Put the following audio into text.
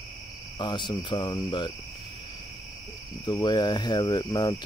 Awesome phone, but the way I have it mounted